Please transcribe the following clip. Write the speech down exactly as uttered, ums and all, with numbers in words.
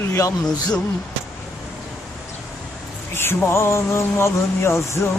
Yalnızım, pişmanım alın yazım.